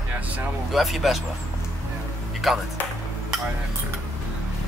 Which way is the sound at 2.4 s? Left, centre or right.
Centre.